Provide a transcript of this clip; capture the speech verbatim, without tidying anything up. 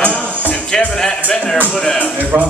If Kevin hadn't been there, it would have. They probably.